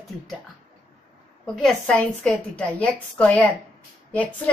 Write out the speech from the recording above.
Theta. Okay, sin square theta, x square, x.